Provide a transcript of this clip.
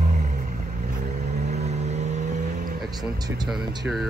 Excellent two-tone interior.